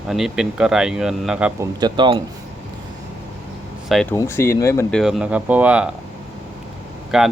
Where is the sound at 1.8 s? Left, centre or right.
Right.